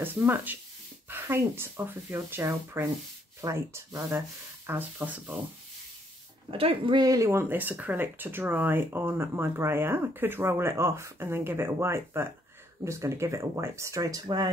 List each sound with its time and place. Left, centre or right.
0.0 s speech: right
4.6 s speech: right
6.9 s speech: right
7.2 s speech: right
7.4 s speech: right